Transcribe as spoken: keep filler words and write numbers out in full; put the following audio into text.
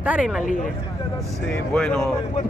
Estar en la liga. Sí, bueno.